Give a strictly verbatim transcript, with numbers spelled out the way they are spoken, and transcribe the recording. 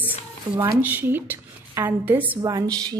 One sheet and this one sheet.